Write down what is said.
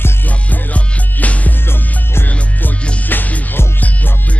Drop it off, give me some. Banner for your sexy hoe. Drop it.